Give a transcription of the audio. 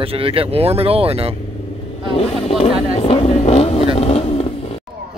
Did it get warm at all or no? I haven't looked at it. I saved it. Okay.